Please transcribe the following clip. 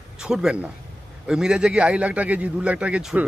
ছুটবেন না। ওই মিরাজে কি 2.5 লাখ টাকা কেজি, 2 লাখ টাকা কেজি ছুটবেন।